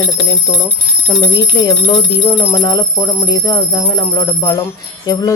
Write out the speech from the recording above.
இடத்துலையும் தோணும். நம்ம வீட்டில் எவ்வளோ தீபம் நம்மளால் போட முடியுதோ அதுதாங்க நம்மளோட பலம். எவ்வளோ.